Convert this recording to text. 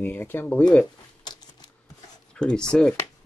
I can't believe it. It's pretty sick.